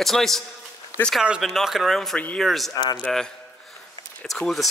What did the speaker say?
It's nice. This car has been knocking around for years, and it's cool to